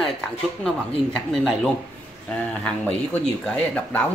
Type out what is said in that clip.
Sản xuất nó vẫn in sẵn lên này luôn. Hàng Mỹ có nhiều cái độc đáo.